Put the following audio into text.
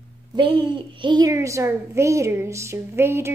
Haters are Vaders, or Vaders.